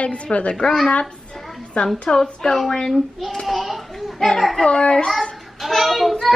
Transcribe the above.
Eggs for the grown-ups, some toast going, and of course,